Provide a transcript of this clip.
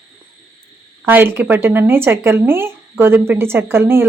ఆయిల్కి పట్టినన్ని చెక్కల్ని, గోధుమ పిండి చెక్కల్ని.